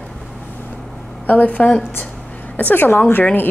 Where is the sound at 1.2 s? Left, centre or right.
Left.